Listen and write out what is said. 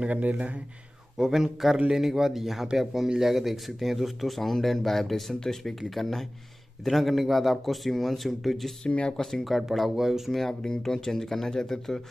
कर लेना है। ओपन कर लेने के बाद यहाँ पे आपको मिल जाएगा, देख सकते हैं दोस्तों, sound and vibration, तो इस पर क्लिक करना है। इतना करने के बाद आपको सिम 1 सिम 2 जिस सिम में आपका सिम कार्ड पड़ा हुआ है उसमें आप रिंगटोन चेंज करना चाहते हैं तो।